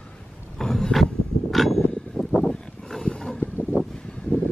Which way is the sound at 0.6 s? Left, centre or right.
Centre.